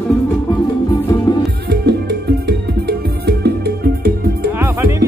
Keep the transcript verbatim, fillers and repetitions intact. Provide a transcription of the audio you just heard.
อ้าวคราวนี้